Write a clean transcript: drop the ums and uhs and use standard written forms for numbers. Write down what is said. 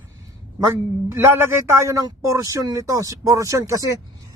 Maglalagay tayo ng portion nito, portion kasi.